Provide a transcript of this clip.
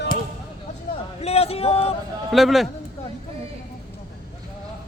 플레이하세요. 플레이 플레이.